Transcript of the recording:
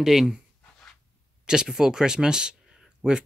Ending just before Christmas with